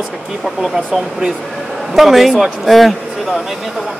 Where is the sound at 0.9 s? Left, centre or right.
Centre.